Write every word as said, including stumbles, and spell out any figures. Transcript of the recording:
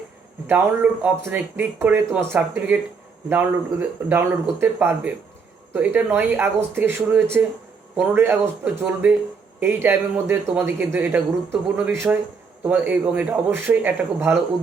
Download অপশানে click করে তোমার certificate download download করতে পারবে। তো এটা নয়ই আগস্ট থেকে শুরু হয়েছে, পনেরোই আগস্ট চলবে। এই টাইমের মধ্যে তোমাদের কিন্তু এটা গুরুত্বপূর্ণ বিষয় তোমার এবং এটা অবশ্যই একটা খুব ভালো।